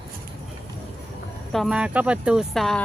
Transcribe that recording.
ต่อมาก็ประตูซ้